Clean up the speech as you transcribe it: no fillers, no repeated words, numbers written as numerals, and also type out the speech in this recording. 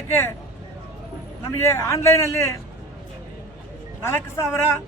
ನಮಗೆ ಆನ್ಲೈನಲ್ಲಿ 4000.